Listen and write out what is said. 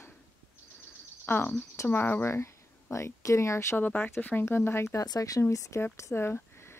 Tomorrow we're like getting our shuttle back to Franklin to hike that section we skipped, so.